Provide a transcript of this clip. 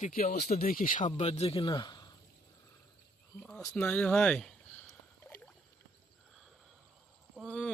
কি কি অবস্থা দেখি, সাপ বাজছে কিনা। মাছ নাই রে ভাই। ও।